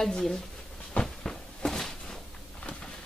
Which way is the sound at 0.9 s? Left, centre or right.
Left.